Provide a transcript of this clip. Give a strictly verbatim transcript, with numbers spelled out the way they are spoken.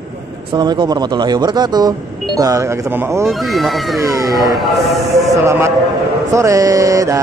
Assalamualaikum warahmatullahi wabarakatuh. Balik lagi sama Maul di Maul Street. Selamat sore. Dan